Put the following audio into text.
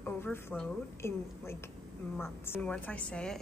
Overflowed in like months. And once I say it,